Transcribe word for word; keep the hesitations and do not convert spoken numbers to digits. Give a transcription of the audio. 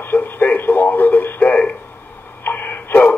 In space the longer they stay. So.